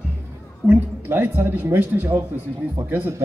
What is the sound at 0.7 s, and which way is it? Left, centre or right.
Speech, right.